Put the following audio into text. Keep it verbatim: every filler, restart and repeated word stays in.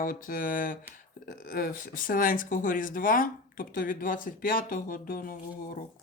От, е, е, Вселенського Різдва, тобто від двадцять п'ятого до Нового року.